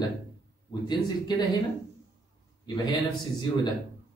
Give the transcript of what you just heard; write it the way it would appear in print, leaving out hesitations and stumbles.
ده وتنزل كده هنا يبقى هي نفس ال zero ده.